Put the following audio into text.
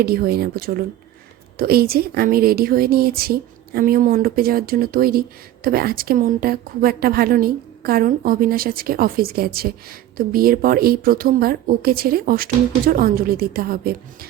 Ready হয়ে নেব, চলুন। তো এই যে আমি রেডি হয়ে নিয়েছি, আমিও মণ্ডপে যাওয়ার জন্য তৈরি। তবে আজকে মনটা খুব একটা ভালো নেই, কারণ অবিনাশ আজকে অফিস গেছে। তো বিয়ের পর এই প্রথমবার ওকে ছেড়ে অষ্টমী পুজোর অঞ্জলি দিতে হবে।